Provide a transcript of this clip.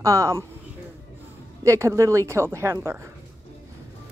It could literally kill the handler.